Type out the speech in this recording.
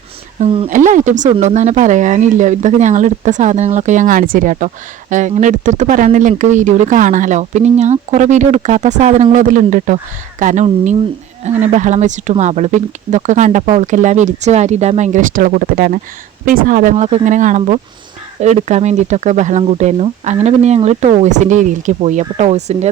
എല്ലാ ഐറ്റംസും ഉണ്ടോയെന്ന് തന്നെ പറയാനില്ല. ഇതൊക്കെ ഞങ്ങളെടുത്ത സാധനങ്ങളൊക്കെ ഞാൻ കാണിച്ചു തരാം കേട്ടോ. ഇങ്ങനെ എടുത്തെടുത്ത് പറയാനില്ല, എനിക്ക് വീഡിയോയിൽ കാണാമല്ലോ. പിന്നെ ഞാൻ കുറേ വീഡിയോ എടുക്കാത്ത സാധനങ്ങളും അതിലുണ്ട് കേട്ടോ. കാരണം ഉണ്ണിയും അങ്ങനെ ബഹളം വെച്ചിട്ടും അവൾ പിന്നെ ഇതൊക്കെ കണ്ടപ്പോൾ അവൾക്കെല്ലാം വലിച്ച് വാരി ഇടാൻ ഭയങ്കര ഇഷ്ടമുള്ള കൂട്ടത്തിലാണ്. അപ്പോൾ ഈ സാധനങ്ങളൊക്കെ ഇങ്ങനെ കാണുമ്പോൾ എടുക്കാൻ വേണ്ടിയിട്ടൊക്കെ ബഹളം കൂട്ടിയായിരുന്നു. അങ്ങനെ പിന്നെ ഞങ്ങൾ ടോയ്സിന്റെ ഏരിയയിലേക്ക് പോയി. അപ്പോൾ ടോയ്സിന്റെ